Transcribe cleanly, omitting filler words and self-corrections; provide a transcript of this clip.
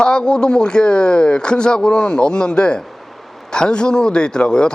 사고도 뭐 그렇게 큰 사고는 없는데 단순으로 돼 있더라고요.